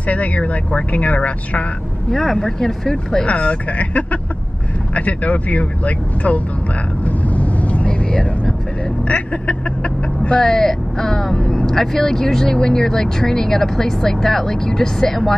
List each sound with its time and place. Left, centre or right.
0.0 s speech: left
2.0 s speech: centre
3.3 s speech: left
7.1 s vehicle: left
10.4 s speech: centre